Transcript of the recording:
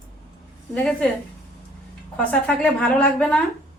দেখেছেন, খোসা থাকলে ভালো লাগবে না।